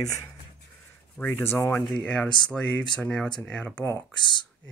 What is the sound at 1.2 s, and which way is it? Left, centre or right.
Speech, left.